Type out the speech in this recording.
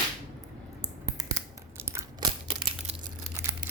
(no speech)